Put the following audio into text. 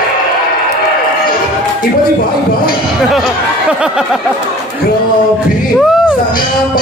Iba, iba, iba. Grabe. Sana.